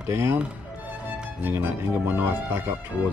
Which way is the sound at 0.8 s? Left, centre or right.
Right.